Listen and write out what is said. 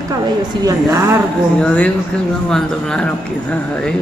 Cabello así bien largo. Yo digo que lo abandonaron quizás ahí.